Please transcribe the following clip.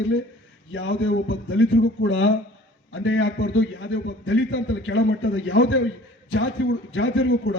ಇರಲಿ, ಯಾವುದೇ ಒಬ್ಬ ದಲಿತರಿಗೂ ಕೂಡ ಅನ್ಯಾಯ ಆಗ್ಬಾರ್ದು. ಯಾವುದೇ ಒಬ್ಬ ದಲಿತ ಅಂತಲ್ಲ, ಕೆಳಮಟ್ಟದ ಯಾವುದೇ ಜಾತಿಯರಿಗೂ ಕೂಡ.